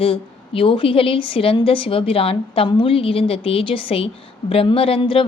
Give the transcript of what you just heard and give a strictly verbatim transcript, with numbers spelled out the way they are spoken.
யோகிகளில் சிறந்த சிவபிரான் தம்முள் இருந்த தேஜஸை பிரம்மரந்திர.